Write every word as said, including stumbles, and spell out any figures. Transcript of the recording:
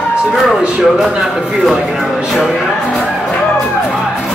It's an early show, doesn't have to feel like an early show, you know?